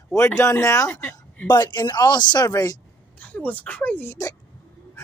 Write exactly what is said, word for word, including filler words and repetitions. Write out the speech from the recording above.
We're done now. But in all surveys, that was crazy. That,